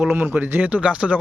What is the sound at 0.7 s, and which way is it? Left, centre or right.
Speech, right.